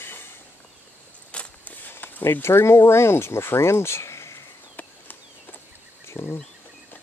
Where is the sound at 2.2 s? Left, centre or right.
Left.